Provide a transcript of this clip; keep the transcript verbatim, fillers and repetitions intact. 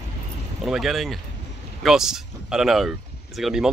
What am I getting? Ghost. I don't know. Is it gonna be